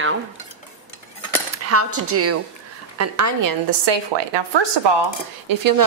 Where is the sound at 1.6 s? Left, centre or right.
Right.